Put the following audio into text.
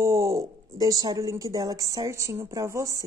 Vou deixar o link dela aqui certinho pra vocês.